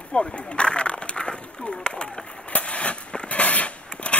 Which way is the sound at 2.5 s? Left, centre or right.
Left.